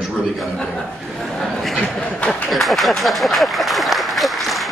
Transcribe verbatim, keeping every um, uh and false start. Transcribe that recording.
Really gonna do.